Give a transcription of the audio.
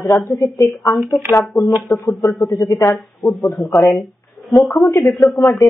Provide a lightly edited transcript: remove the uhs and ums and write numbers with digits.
রাজ্যভিত্তিক আন্তঃ ক্লাব উন্মুক্ত ফুটবল প্রতিযোগিতার উদ্বোধন করেন। মুখ্যমন্ত্রী বিপ্লব কুমার দেব।